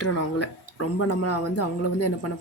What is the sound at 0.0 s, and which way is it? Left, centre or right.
Speech, left.